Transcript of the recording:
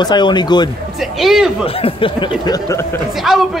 I only good. It's evil. See, I will.